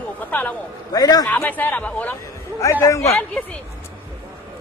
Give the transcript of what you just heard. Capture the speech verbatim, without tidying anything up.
Batala mo. Baida. Na bai sai raba olam. Ai, bayan gwa. El gisi.